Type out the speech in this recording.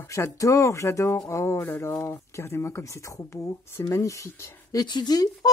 J'adore, j'adore. Oh là là. Regardez-moi comme c'est trop beau. C'est magnifique. Et tu dis,